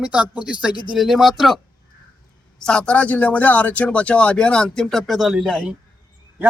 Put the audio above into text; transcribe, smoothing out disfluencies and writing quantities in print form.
तात्पुरती स्थगिती दिलेली, मात्र सातारा जिल्ह्यामध्ये आरक्षण बचाव अभियान अंतिम टप्प्यात आलेले आहे. या.